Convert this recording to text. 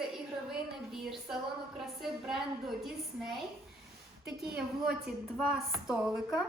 Ігровий набір салону краси бренду Disney. Такі є в лоті два столика.